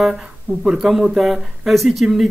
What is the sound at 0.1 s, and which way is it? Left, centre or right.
Speech, centre.